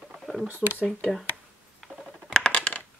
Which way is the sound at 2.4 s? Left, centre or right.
Left.